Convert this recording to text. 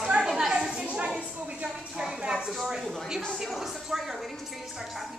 Start with education on your school. We don't need to hear your backstory. Even the people who support you are waiting to hear you start talking.